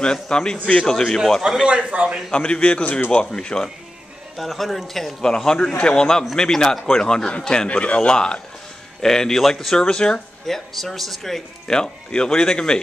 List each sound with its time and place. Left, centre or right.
0.0 s speech: centre
1.4 s a man's voice: centre
1.7 s a man's voice: right
2.3 s a man's voice: left
3.1 s speech: centre
4.4 s a man's voice: centre
5.8 s a man's voice: centre
9.8 s speech: centre
10.4 s speech: centre